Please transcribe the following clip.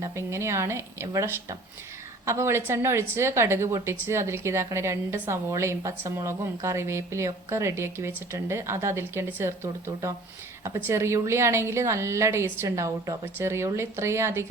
അപ്പം ഇങ്ങനെയാണ് ഇവിടെ ഇഷ്ടം. അപ്പോൾ വെളിച്ചെണ്ണ ഒഴിച്ച് കടുക് പൊട്ടിച്ച് അതിലേക്ക് ഇതാക്കണ 2 സവോളയും പച്ചമുളകും കറിവേപ്പിലയും ഒക്കെ റെഡിയാക്കി വെച്ചിട്ടുണ്ട്. അത് അതിലേക്കാണ്ട് ചേർത്ത് കൊടുത്തു കേട്ടോ. അപ്പോൾ ചെറിയുള്ളി ആണെങ്കിൽ നല്ല ടേസ്റ്റ് ഉണ്ടാവും കേട്ടോ. അപ്പോൾ ചെറിയുള്ളി ഇത്രയും അധികം.